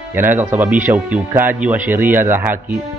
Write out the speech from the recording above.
Yanaweza kusababisha ukiukaji wa sheria za haki.